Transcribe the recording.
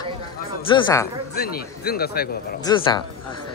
ズンさん。ズンが最後だから。ズンさん。